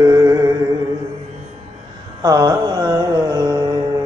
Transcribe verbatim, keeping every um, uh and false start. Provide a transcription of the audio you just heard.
ആ.